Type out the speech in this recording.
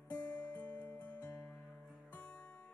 (no speech)